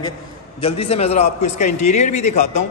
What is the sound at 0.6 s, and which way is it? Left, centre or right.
A man's voice, centre.